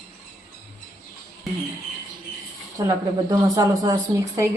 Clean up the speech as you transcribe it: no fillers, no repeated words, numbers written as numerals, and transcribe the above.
ચલો, આપણે બધો મસાલો સરસ મિક્સ થઈ ગયો.